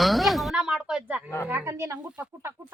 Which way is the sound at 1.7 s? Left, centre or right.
Right.